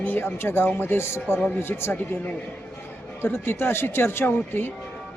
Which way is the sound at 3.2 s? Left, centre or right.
Left.